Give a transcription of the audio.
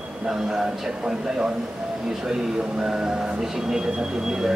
Ng checkpoint na yon, usually yung designated na team leader.